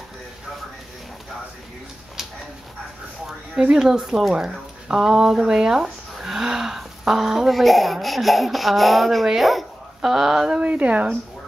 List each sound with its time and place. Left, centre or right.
3.7 s speech: centre
10.6 s speech: right